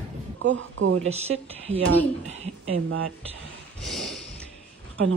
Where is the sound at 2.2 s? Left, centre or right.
Right.